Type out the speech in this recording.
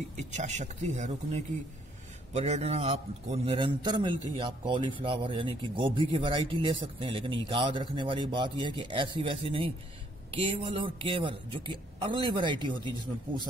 इच्छा शक्ति है, रुकने की प्रेरणा आपको निरंतर मिलती है। आप कॉलीफ्लावर यानी कि गोभी की वैरायटी ले सकते हैं, लेकिन याद रखने वाली बात यह है कि ऐसी वैसी नहीं, केवल और केवल जो कि अर्ली वैरायटी होती है जिसमें पूसा।